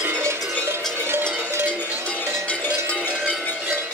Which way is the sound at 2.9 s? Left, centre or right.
Left.